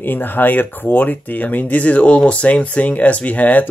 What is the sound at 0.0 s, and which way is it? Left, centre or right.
Speech, left.